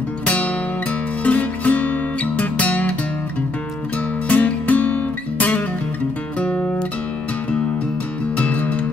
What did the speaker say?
(no speech)